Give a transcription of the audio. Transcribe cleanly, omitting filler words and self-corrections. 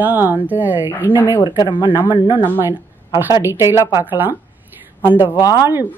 வந்து இன்னுமே ஒருக்க நம்ம இன்னும் நம்ம அழகாக டீட்டெயிலாக பார்க்கலாம். அந்த வால்.